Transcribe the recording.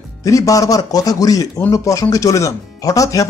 তিনি বারবার কথা ঘুরিয়ে অন্য প্রসঙ্গে চলে যান। হঠাৎ।